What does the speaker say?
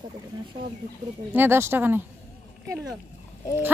নে 10 টাকা নে। কেন?